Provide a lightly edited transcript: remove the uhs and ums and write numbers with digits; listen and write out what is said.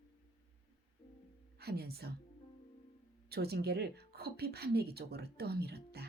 하면서 조징개를 커피 판매기 쪽으로 떠밀었다.